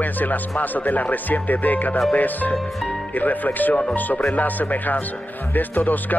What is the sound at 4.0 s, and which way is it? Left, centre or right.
Speech, left.